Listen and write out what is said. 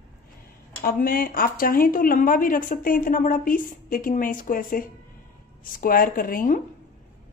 अब मैं, आप चाहें तो लंबा भी रख सकते हैं इतना बड़ा पीस, लेकिन मैं इसको ऐसे स्क्वायर कर रही हूँ।